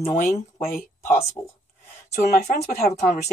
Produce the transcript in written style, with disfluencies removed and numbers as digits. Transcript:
Annoying way possible. So when my friends would have a conversation